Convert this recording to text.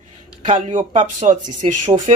Kal yo pap sòti. Se chofe.